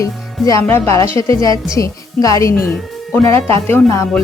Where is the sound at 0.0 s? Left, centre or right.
Left.